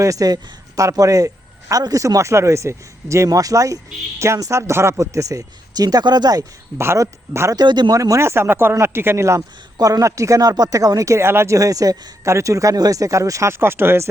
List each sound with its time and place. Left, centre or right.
0.0 s speech: right
3.2 s speech: right
6.7 s speech: right
7.5 s speech: right
7.9 s speech: right
9.7 s speech: right